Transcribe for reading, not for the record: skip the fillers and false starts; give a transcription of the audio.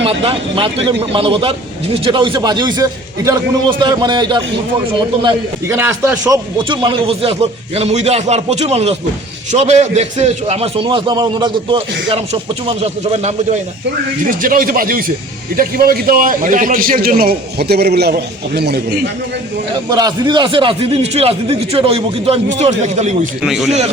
মাত না, মাত হইলে মানবতার জিনিস যেটা হয়েছে বাজে হয়েছে, এটার কোনো অবস্থায় মানে এটা কোনো সমর্থন নাই। এখানে আসতে সব প্রচুর মানুষ উপস্থিত আসলো, এখানে মহিলা আসলো, আর প্রচুর মানুষ আসলো, সবে দেখছে। আমার সোনু আসলো, আমার অনুরাগ দত্ত, এখানে সব প্রচুর মানুষ আসলো, সবাই নাম করতে পারি না। জিনিস যেটা হয়েছে বাজে হয়েছে, এটা কিভাবে কিতা হয়? মানে এটা কিসের জন্য হতে পারে বলে আপনি মনে করেন? রাজনীতি তো আছে, রাজনীতি নিশ্চয়ই রাজনীতি কিছু একটা হইব, কিন্তু আমি বুঝতে পারছি না কিতা লিগ হয়েছে।